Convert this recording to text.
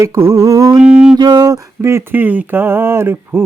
কুঞ্জ বীথিকার।